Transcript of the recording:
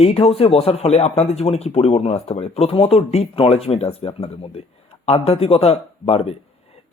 8 হাউসে বসার ফলে আপনাদের জীবনে কি পরিবর্তন আসতে পারে? প্রথমত ডিপ নলেজমেন্ট আসবে আপনাদের মধ্যে, আধ্যাত্মিকতা বাড়বে।